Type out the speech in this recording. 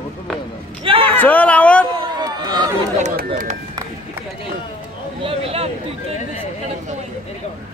चल आवट.